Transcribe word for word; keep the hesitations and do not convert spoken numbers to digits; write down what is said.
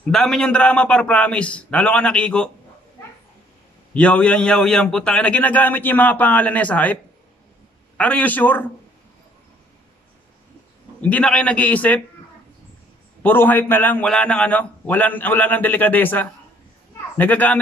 Ang dami niyong drama par promise. Lalo ka na Kiko. Yaw yan, yaw yan. Puta na ginagamit niyo yung mga pangalan niya sa hype. Are you sure? Hindi na kayo nag-iisip? Puro hype na lang, wala nang ano, wala, wala nang delikadesa. Nagagamit.